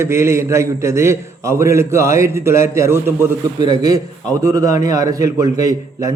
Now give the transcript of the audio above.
வேலை என்றாகிவிட்டது. அவர்களுக்கு 1969க்கு பிறகு அவதூறுதானே அரசியல் கொள்கை.